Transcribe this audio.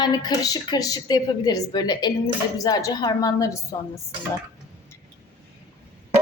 Yani karışık karışık da yapabiliriz. Böyle elimizle güzelce harmanlarız sonrasında.